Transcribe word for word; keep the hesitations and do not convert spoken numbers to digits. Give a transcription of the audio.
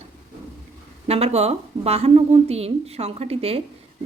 Number গ, বাহান্ন গুণ তিন সংখ্যাটিতে।